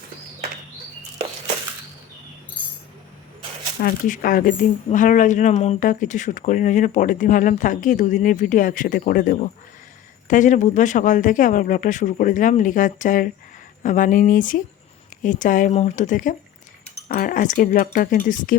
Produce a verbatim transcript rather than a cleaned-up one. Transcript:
আর কি আগের দিন ভালো লাগছিল না মনটা, কিছু শ্যুট করিনি, ওই জন্য পরের দিন ভাবলাম থাকি দুদিনের ভিডিও একসাথে করে দেবো। তাই জন্য বুধবার সকাল থেকে আবার ব্লগটা শুরু করে দিলাম। লিকার চায়ের বানিয়ে নিয়েছি এই চায়ের মুহূর্ত থেকে। আর আজকের ব্লগটা কিন্তু স্কিপ।